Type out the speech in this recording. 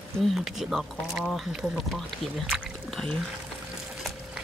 តិចដល់កធំដល់កតិចវាដៃ។